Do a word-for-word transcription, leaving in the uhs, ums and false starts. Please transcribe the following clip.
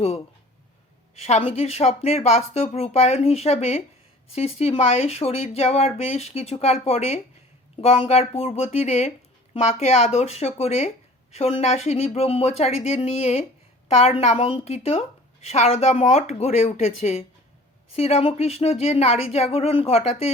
স্বামীজির স্বপ্নের বাস্তব রূপায়ণ হিসাবে শ্রী শ্রী মায়ের শরীর যাওয়ার বেশ কিছুকাল পরে গঙ্গার পূর্ব তীরে মাকে আদর্শ করে সন্ন্যাসিনী ব্রহ্মচারীদের নিয়ে তার নামাঙ্কিত সারদা মঠ গড়ে উঠেছে। শ্রীরামকৃষ্ণ যে নারী জাগরণ ঘটাতে।